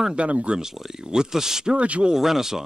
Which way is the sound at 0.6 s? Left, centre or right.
Centre.